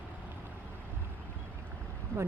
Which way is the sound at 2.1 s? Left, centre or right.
Left.